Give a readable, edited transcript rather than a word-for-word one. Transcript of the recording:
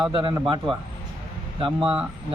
આવતા એને બાંટવા ગામમાં.